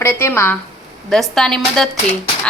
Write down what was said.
આપણે તેમાં દસ્તાની મદદથી.